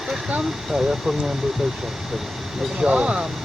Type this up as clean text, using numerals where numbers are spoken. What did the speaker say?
Coś tam? Tak, ja powinienem był tutaj wsiąść wtedy. Nie wziąłem. Doskonałam.